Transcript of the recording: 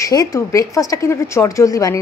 সেহেতু ব্রেকফাস্টটা কিন্তু একটু চটজলদি বানিয়ে।